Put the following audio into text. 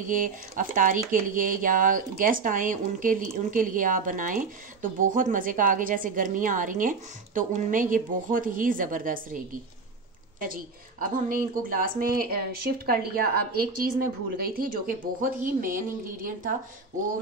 लिए, अफ्तारी के लिए या गेस्ट आएँ उनके लिए आप बनाएं तो बहुत मज़े का। आगे जैसे गर्मियाँ आ रही हैं तो उनमें ये बहुत ही ज़बरदस्त रहेगी। जी अब हमने इनको ग्लास में शिफ्ट कर लिया। अब एक चीज़ मैं भूल गई थी जो कि बहुत ही मेन इंग्रेडिएंट था, वो।